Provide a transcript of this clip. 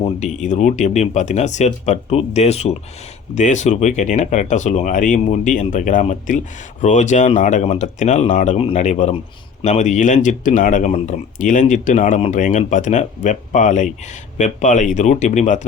பூண்டி. இது ரூட் எப்படின்னு பார்த்தீங்கன்னா சேத்பட்டு டு தேசூர். தேசூர் போய் கேட்டிங்கன்னா கரெக்டாக சொல்லுவாங்க. அரியம்பூண்டி என்ற கிராமத்தில் ரோஜா நாடக மன்றத்தினால் நாடகம் நடைபெறும். நமது இளஞ்சிட்டு நாடக மன்றம். இளஞ்சிட்டு நாடகமன்றம் எங்கன்னு பார்த்தீங்கன்னா வெப்பாலை. வெப்பாலை. இது ரூட் எப்படின்னு பார்த்தீங்கன்னா.